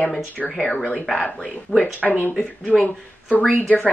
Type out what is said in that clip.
Damaged your hair really badly, which, I mean, if you're doing 3 different